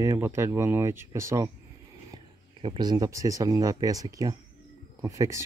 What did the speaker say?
Boa tarde, boa noite, pessoal. Quero apresentar para vocês essa linda peça aqui, ó.